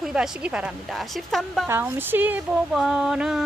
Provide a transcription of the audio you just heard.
구입하시기 바랍니다. 13번. 다음 15번은.